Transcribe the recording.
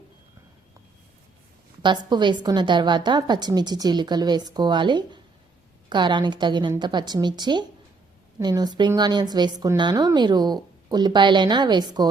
పసుపు వేసుకున్న తర్వాత పచ్చిమిర్చి చీలికలు వేసుకోవాలి. కారానికి తగినంత పచ్చిమిర్చి. నేను స్ప్రింగ్ ఆనియన్స్ వేసుకున్నాను, మీరు ఉల్లిపాయలైనా వేసుకోవచ్చు.